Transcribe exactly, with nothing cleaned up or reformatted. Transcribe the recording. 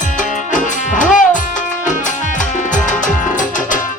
ভালো।